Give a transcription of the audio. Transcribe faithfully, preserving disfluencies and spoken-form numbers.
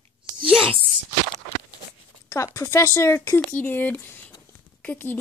Yes! Got Professor Kooky Dude. Cookie.